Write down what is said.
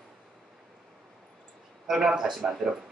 혈관 다시 만들어 볼게요.